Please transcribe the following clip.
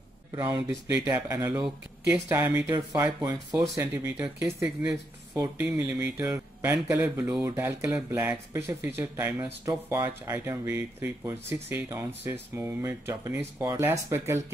Round display tab analog, case diameter 5.4 cm, case thickness 40 mm, band color blue, dial color black, special feature timer, stopwatch, item weight 3.68 ounces, movement Japanese quartz, glass buckle.